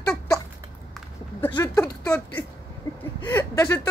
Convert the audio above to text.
Даже тот, кто.